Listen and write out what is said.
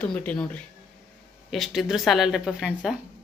ತುಂಬಿಟ್ಟು ನೋಡ್ರಿ. ಎಷ್ಟಿದ್ರು ಸಾಲಲ್ರಿಪ್ಪ ಫ್ರೆಂಡ್ಸ.